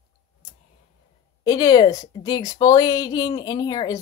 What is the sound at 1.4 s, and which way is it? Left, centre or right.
A woman's voice, centre.